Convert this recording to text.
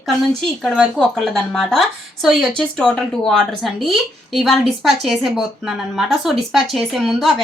ఇక్కడ నుంచి ఇక్కడ వరకు ఒకళ్ళదనమాట. సో ఇవి వచ్చేసి టోటల్ 2 ఆర్డర్స్ అండి. ఇవాళ డిస్పాచ్ చేసేబోతున్నాను అనమాట. సో డిస్పాచ్ చేసే ముందు అవి.